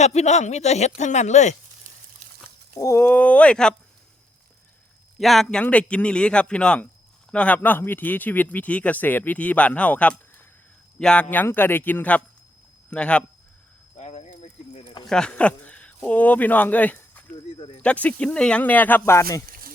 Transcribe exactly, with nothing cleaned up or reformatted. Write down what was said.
ครับพี่น้องมีแต่เห็ดทั้งนั้นเลย โอ้ยครับ อยากหยังได้กินนี่หลีครับ พี่น้องเนาะครับเนาะวิถีชีวิตวิถีเกษตรวิถีบ้านเฮาครับ อยากหยังก็ได้กินครับนะครับ ปลาทางนี้ไม่กินเลยเนี่ย ครับ โอ้พี่น้องเอ้ย ดูที่ตัวเอง จักสิกินได้หยังแน่ครับบาทนี่